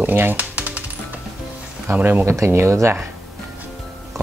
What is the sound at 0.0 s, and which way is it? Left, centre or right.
Music, right.